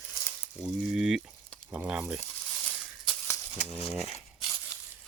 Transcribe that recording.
อุ้ย งามๆเลย นี่